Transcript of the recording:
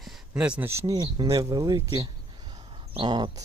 Незначні, невеликі. От.